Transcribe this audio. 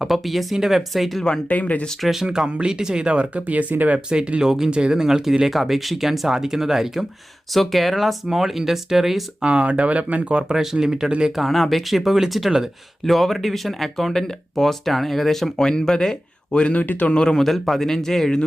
അപ്പോൾ PSCന്റെ വെബ്സൈറ്റിൽ one time registration complete ചെയ്തവർക്ക് PSCന്റെ വെബ്സൈറ്റിൽ ലോഗിൻ ചെയ്ത് നിങ്ങൾക്ക് ഇതിലേക്ക് അപേക്ഷിക്കാൻ സാധിക്കുന്നതായിരിക്കും. So Kerala small industries development corporation ലിമിറ്റഡിലേക്കാണ് അപേക്ഷ ഇപ്പോൾ വിളിച്ചിട്ടുള്ളത്. Lower division accountant പോസ്റ്റാണ്. ഏകദേശം 9,190 മുതൽ 15,700.